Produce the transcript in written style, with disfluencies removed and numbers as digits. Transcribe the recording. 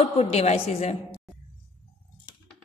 Output devices है।